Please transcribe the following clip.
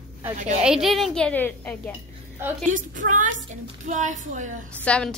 Okay, I didn't get it again. Okay. Here's the price and buy for you. 7.